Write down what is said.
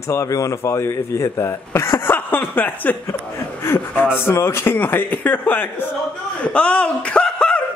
Tell everyone to follow you if you hit that. Imagine smoking my earwax. Oh God!